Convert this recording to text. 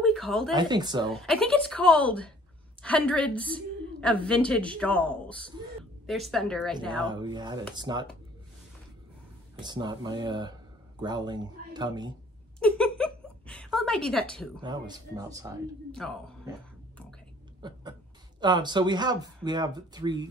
We called it? I think so. I think it's called Hundreds of Vintage Dolls. There's Thunder right now. Yeah, we had it. It's not my growling tummy. Well, it might be that too. That was from outside. Oh. Yeah. Okay. So we have three.